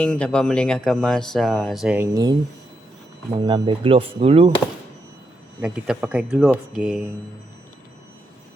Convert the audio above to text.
Tanpa melengahkan masa, saya ingin mengambil glove dulu. Dan kita pakai glove, geng.